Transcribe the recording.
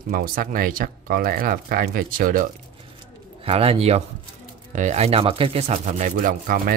Màu sắc này chắc có lẽ là các anh phải chờ đợi khá là nhiều. Đấy, anh nào mà kết cái sản phẩm này vui lòng comment.